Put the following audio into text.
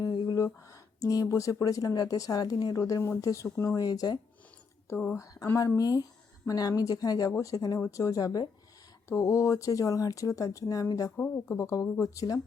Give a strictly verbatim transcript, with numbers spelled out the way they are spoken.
এগুলো নিয়ে বসে পড়েছিলাম যাতে সারাদিনের রোদের মধ্যে শুকনো হয়ে যায়। তো আমার মেয়ে, মানে আমি যেখানে যাব সেখানে হচ্ছে ও যাবে। তো ও হচ্ছে জল ঘাঁটছিলো, তার জন্য আমি দেখো ওকে বকাবকি করছিলাম।